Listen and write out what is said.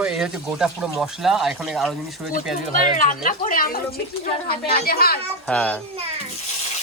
এই হচ্ছে গোটা পুরো মশলা, আর এখানে আরো জিনিস রয়েছে পেঁয়াজগুলো ভাজার জন্য। রান্না করে আমার। হ্যাঁ।